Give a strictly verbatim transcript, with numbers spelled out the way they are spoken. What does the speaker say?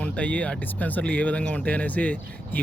ఉంటాయి, ఆ డిస్పెన్సర్లు ఏ విధంగా ఉంటాయి అనేసి ఈ.